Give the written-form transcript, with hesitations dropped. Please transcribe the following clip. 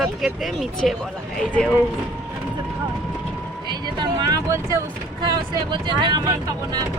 খেতে মিছে বলা। এই যে ও, এই যে তার মা বলছে ওষুধ খাও, সে বলছে না মা খাবো না।